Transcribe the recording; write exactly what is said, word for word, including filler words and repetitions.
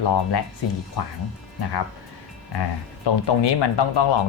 ล้อมและสิ่งกีดขวางนะครับ อ่าตรงตรงนี้มันต้องต้องลอง